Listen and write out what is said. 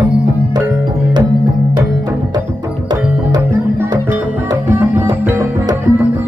(no speech)